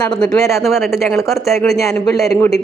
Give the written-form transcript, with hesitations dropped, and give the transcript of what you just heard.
നടന്നിട്ട് വരാമെന്ന് പറഞ്ഞിട്ട് ഞങ്ങൾ കുറച്ചേരം കൂടി ഞാനും പിള്ളേരും കൂട്ടിയിട്ട്.